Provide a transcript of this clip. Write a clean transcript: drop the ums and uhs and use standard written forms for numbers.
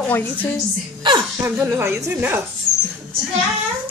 On YouTube? Oh, I'm putting this on YouTube? No.